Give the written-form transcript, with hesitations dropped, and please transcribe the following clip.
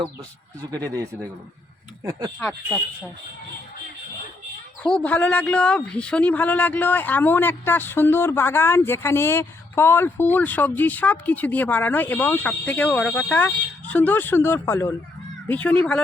কিছু কেটে দিয়েছিল এগুলো। আচ্ছা আচ্ছা, খুব ভালো লাগলো, ভীষণই ভালো লাগলো। এমন একটা সুন্দর বাগান যেখানে ফল ফুল সবজি সব কিছু দিয়ে বাড়ানো এবং সবথেকে বড় কথা সুন্দর সুন্দর ফলন, ভীষণই ভালো।